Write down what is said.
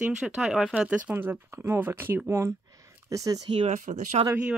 Steamship title. I've heard this one's more of a cute one. This is Hero for the Shadow Hero.